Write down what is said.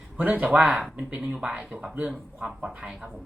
เพราะเนื่องจากว่ามันเป็นนโยบายเกี่ยวกับเรื่องความปลอดภัยครับผม